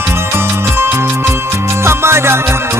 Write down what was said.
Amara.